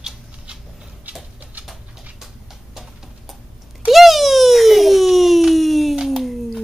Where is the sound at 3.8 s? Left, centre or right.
Centre.